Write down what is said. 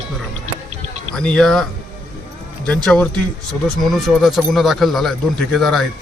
राहणार आहे. आणि या ज्यांच्यावरती सदोष मनुष्यवधाचा गुन्हा दाखल झाला आहे, दोन ठेकेदार आहेत.